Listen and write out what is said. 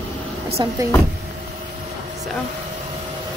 or something. So.